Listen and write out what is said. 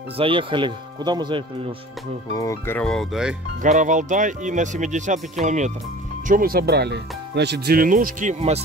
Заехали. Куда мы заехали, Леш? Гора Валдай. Гора Валдай и на 70-й километр. Что мы собрали? Значит, зеленушки,